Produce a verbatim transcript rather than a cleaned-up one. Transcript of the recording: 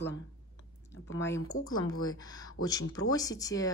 По моим куклам вы очень просите.